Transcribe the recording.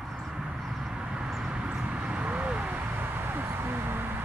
Hi, sweetie.